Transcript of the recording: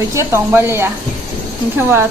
Khe tongbailiya. Hinkhe ba.